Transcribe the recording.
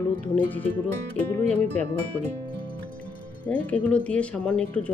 হলুদ, ধনে জিরে গুঁড়ো এগুলোই আমি ব্যবহার করি। এগুলো দিয়ে সামান্য একটু।